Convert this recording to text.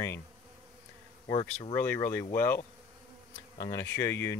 Works really, really well. I'm going to show you